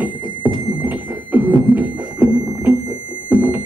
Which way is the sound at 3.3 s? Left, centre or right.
Right.